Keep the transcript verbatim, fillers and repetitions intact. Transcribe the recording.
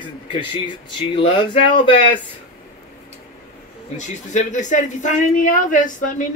Because she, she loves Elvis. And she specifically said, if you find any Elvis, let me know.